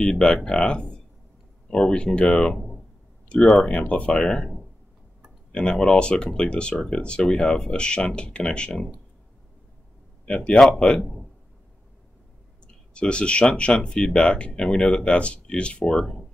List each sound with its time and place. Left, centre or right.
0.0 s speech: centre
3.3 s speech: centre
3.7 s speech: left
4.1 s speech: centre
5.5 s speech: centre
10.2 s speech: centre
12.9 s speech: centre